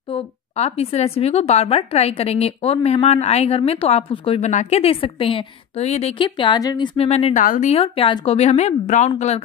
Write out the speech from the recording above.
तो आप इस रेसिपी को बार बार ट्राई करेंगे और मेहमान आए घर में तो आप उसको भी बना के दे सकते हैं। तो ये देखिए प्याज इसमें मैंने डाल दी है और प्याज को भी हमें ब्राउन कलर।